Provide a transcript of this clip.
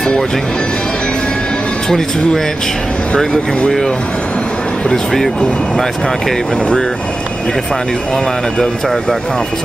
Forging, 22-inch, great looking wheel for this vehicle. Nice concave in the rear. You can find these online at dubsandtires.com for some.